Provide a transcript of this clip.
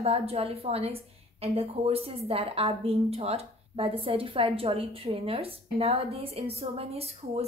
About Jolly Phonics and the courses that are being taught by the certified Jolly trainers. Nowadays, in so many schools,